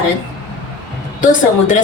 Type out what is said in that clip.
तो समुद्र.